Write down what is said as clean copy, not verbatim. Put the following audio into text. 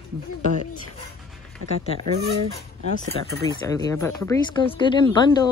But I got that earlier. I also got Febreze earlier, but Febreze goes good in bundles.